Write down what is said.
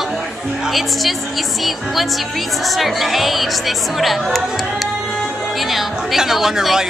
It's just, you see, once you reach a certain age, they sort of, you know, they go wonder why.